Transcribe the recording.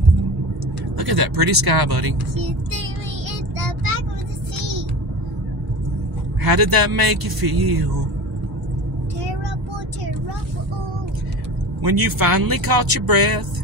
Look at that pretty sky, buddy. She threw me in the back of the seat. How did that make you feel? Terrible, terrible. When you finally caught your breath.